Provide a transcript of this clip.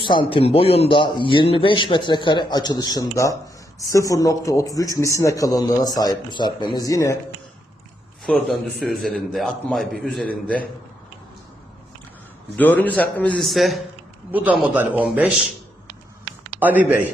Santim boyunda, 25 metrekare açılışında, 0.33 misina kalınlığına sahip bu serpmemiz. Yine fır döndüsü üzerinde, atma ipi üzerinde. Dördüncü serpmemiz ise bu da model 15. Ali Bey.